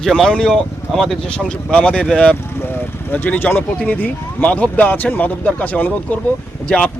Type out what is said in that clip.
যে মাননীয় আমাদের যে আমাদের যিনি জনপ্রতিনিধি মাধবদা আছেন, মাধবদার কাছে অনুরোধ করব যে আপনি।